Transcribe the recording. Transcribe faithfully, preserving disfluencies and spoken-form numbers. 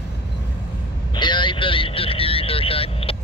Yeah, he said he's just curious there, Shane.